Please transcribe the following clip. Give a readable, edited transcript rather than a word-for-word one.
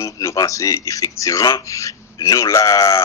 Nou panse efektivman nou la.